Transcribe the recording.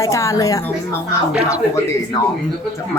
ายการเลยอะ น้องมาครับปกติน้องจะ